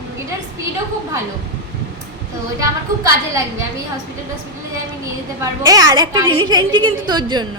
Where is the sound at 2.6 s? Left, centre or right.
Centre.